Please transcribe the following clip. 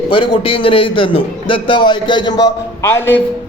ഒരു കുട്ടി ഇങ്ങനെ എഴുതി തന്നു. ഇതെത്താ വായിക്കുമ്പോ അലിഫ്.